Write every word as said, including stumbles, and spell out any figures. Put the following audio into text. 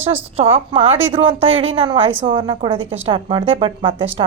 Stop ಮಾಡಿದ್ರು ಅಂತ ಹೇಳಿ ನಾನು ವಾಯ್ಸ್ ಓವರ್ನ ಕೊಡೋದಕ್ಕೆ ಸ್ಟಾರ್ಟ್ ಮಾಡಿದೆ, ಬಟ್ ಮತ್ತೆ ಸ್ಟಾರ್ಟ್.